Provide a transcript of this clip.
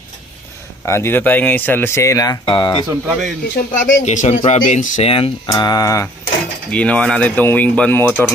Dito tayo ngayon sa Lucena. Quezon Province. Quezon Province. Quezon Province. Ayan. Ginawa natin itong wing van motor.